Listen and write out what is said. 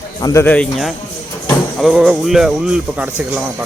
அந்த தேவைங்க. அது போக உள்ள உள் பக்கம் அடைச்சிக்கலாம்.